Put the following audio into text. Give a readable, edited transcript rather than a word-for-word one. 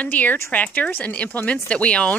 Deere tractors and implements that we own.